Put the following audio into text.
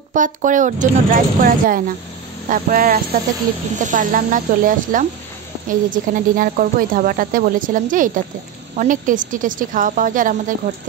উৎপাত করে ওর জন্য ড্রাইভ করা যায় না। তারপরে আর রাস্তাতে ক্লিপ কিনতে পারলাম না, চলে আসলাম এই যে যেখানে ডিনার করবো এই ধাবাটাতে। বলেছিলাম যে এটাতে অনেক টেস্টি টেস্টি খাওয়া পাওয়া যায়। আর আমাদের ঘর।